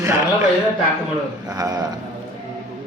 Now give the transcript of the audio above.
चांगला पाहिजे ना टाक म्हणून. हा.